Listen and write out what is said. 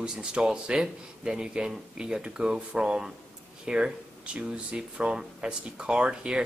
Install zip. Then you have to go from here, choose zip from SD card here.